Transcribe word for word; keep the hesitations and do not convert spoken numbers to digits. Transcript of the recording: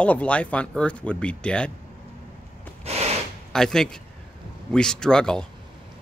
All of life on earth would be dead? I think we struggle.